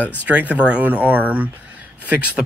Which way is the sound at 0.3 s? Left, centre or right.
Right.